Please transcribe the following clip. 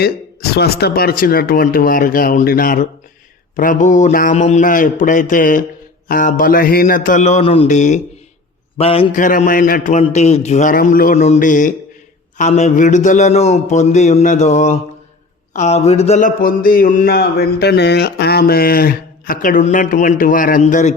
స్వస్థపరిచినటువంటి వారుగా ఉండినారు. ప్రభువు నామంన ఎప్పుడైతే ఆ బలహీనతలో నుండి, భయంకరమైనటువంటి జ్వరంలో నుండి ఆమె విడుదలను పొంది ఉన్నదో, ఆ విడుదల పొంది ఉన్న వెంటనే ఆమె అక్కడ ఉన్నటువంటి వారందరికీ.